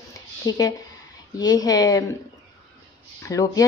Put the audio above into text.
ठीक है, ये है लोबिया।